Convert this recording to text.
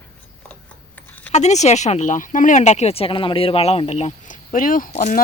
അതിന് ശേഷം ഉണ്ടല്ലോ നമ്മൾ ഉണ്ടാക്കി വെച്ചേക്കണം നമ്മുടെ ഈ ഒരു വളമുണ്ടല്ലോ, ഒരു 1.5